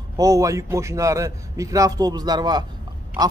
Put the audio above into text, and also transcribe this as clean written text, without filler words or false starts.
Hova yuk mashinalari, mikroavtobuslar va.